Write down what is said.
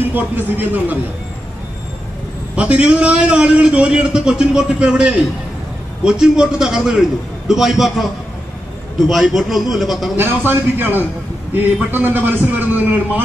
പോർട്ടിന്റെ സ്ഥിതി എന്താണെന്നറിയാം. 10-20,000 ആളുകൾ ജോലിയെടുത്ത കൊച്ചിൻ പോർട്ട് ഇപ്പൊ എവിടെയായി? കൊച്ചിൻ പോർട്ട് തകർന്നു കഴിഞ്ഞു. Dubai Porto? ദുബായ് പോർട്ടിലൊന്നുമില്ല. ഞാൻ അവസാനിപ്പിക്കുകയാണ്. ഈ പെട്ടെന്ന് എന്റെ മനസ്സിൽ വരുന്നത് നിങ്ങൾ.